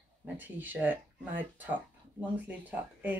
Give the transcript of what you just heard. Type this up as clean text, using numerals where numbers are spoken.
My t-shirt, my top, long sleeve top in.